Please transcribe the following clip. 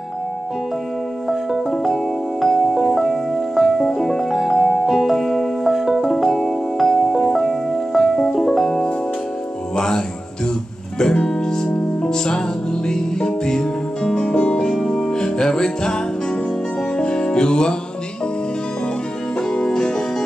Why do birds suddenly appear every time you are near?